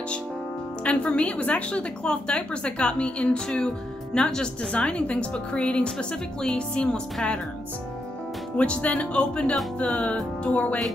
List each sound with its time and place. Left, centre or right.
0.8 s speech: left
3.4 s speech: centre
8.5 s speech: left